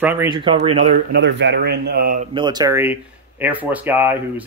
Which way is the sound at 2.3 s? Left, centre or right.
Centre.